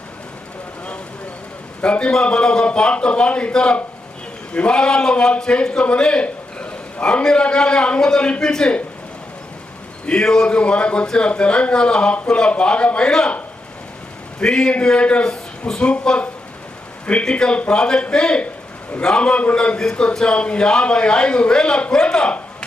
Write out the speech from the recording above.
ప్రతిమ మన ఒక పార్ట్తో పాటు ఇతర విభాగాల్లో వాళ్ళు చేయించుకోమని అన్ని రకాలుగా అనుమతులు ఇప్పించి, ఈ రోజు మనకు వచ్చిన తెలంగాణ హక్కుల భాగమైన 3 into 8 super critical project ని రామగుండం తీసుకొచ్చాం. 55,000 కోట్ల.